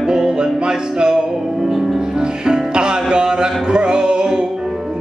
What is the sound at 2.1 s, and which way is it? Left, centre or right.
Music, right.